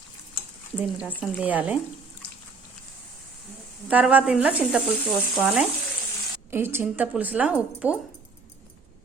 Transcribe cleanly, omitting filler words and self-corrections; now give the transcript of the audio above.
దీన్ని రసం తీయాలి. తర్వాత ఇందులో చింతపులుసు పోసుకోవాలి. ఈ చింతపులుసులో ఉప్పు.